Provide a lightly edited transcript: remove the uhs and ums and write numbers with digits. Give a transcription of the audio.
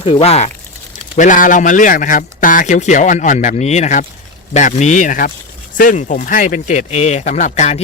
คือว่า เวลาเรามาเลือกนะครับ ตาเขียวๆอ่อนๆแบบนี้นะครับ แบบนี้นะครับ ซึ่งผมให้เป็นเกรด A สำหรับการ